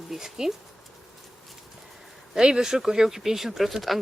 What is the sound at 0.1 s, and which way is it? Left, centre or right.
Speech, centre.